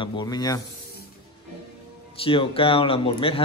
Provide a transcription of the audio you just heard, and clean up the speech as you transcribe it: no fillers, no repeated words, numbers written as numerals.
45. Chiều cao là 1m2.